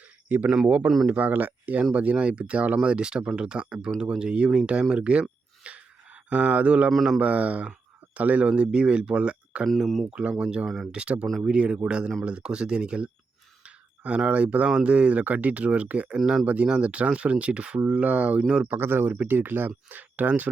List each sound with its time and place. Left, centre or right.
0.3 s speech: right
5.6 s a sound: right
6.3 s speech: right
6.9 s speech: centre
7.2 s speech: right
9.6 s speech: centre
10.1 s speech: right
16.1 s speech: centre
18.7 s speech: right